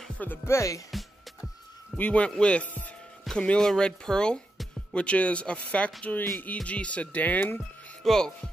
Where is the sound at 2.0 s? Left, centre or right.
Left; by 4.4 s centre.